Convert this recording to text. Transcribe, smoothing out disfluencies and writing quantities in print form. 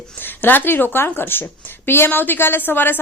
રાત્રિ રોકાણ કરશે. પીએમ આવતીકાલે સવારે.